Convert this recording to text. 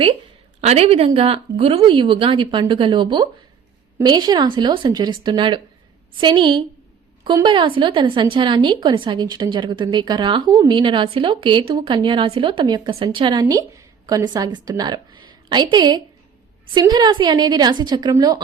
అదేవిధంగా గురువు ఈ ఉగాది పండుగలోపు మేషరాశిలో సంచరిస్తున్నాడు. శని కుంభరాశిలో తన సంచారాన్ని కొనసాగించడం జరుగుతుంది. ఇక రాహువు మీనరాశిలో, కేతువు కన్యారాశిలో తమ యొక్క సంచారాన్ని కొనసాగిస్తున్నారు. అయితే సింహరాశి అనేది రాశి చక్రంలో